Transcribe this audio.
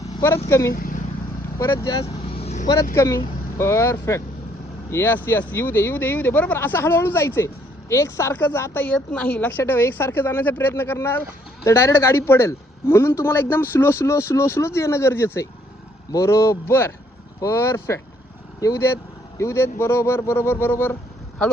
परत कमी, परत जास्त, परत कमी. Perfect. Yes, येऊ दे, येऊ दे, येऊ दे. बरोबर, असं हळूहळू जायचंय. एकसारखं जाता येत नाही, लक्षात ठेवा. एकसारखं जाण्याचा प्रयत्न करणार तर डायरेक्ट गाडी पडेल. म्हणून तुम्हाला एकदम slow slow slow स्लोच येणं गरजेचं आहे. बरोबर, परफेक्ट. येऊ देत, येऊ देत. बरोबर बरोबर बरोबर.